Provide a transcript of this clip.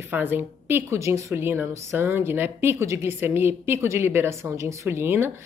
Fazem pico de insulina no sangue, né? Pico de glicemia e pico de liberação de insulina.